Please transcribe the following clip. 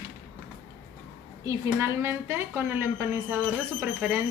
Y finalmente, con el empanizador de su preferencia.